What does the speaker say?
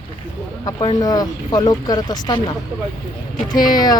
आपण फॉलोअप करत असताना तिथे.